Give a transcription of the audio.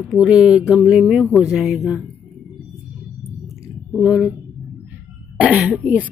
पूरे गमले में हो जाएगा। और इस।